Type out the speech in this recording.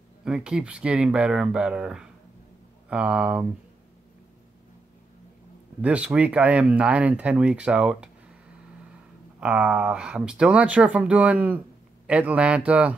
And it keeps getting better and better. This week I am 9 and 10 weeks out. I'm still not sure if I'm doing Atlanta.